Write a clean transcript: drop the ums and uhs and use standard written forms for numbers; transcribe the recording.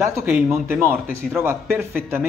Dato che il Monte Morte si trova perfettamente